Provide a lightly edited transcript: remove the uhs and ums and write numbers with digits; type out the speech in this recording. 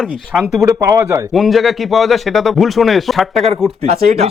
কি? শান্তিপুরে পাওয়া যায়, কোন জায়গায় কি পাওয়া যায় সেটা তো ভুল শুনে 60 টাকার কুর্তি। আচ্ছা, এটা?